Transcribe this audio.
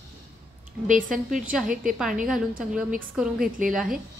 बेसन पीठ जे आहे ते पाणी घालून चांगलं मिक्स करून घेतलेलं आहे.